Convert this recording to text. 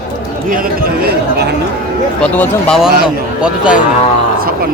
2000 দিতে হবে, 52। কত বলছেন? 52। কত চাই উনি? 56।